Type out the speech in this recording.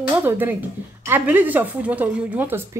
You want to drink? I believe this your food you want to speak.